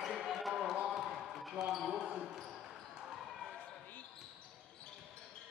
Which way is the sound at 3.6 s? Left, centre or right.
Left.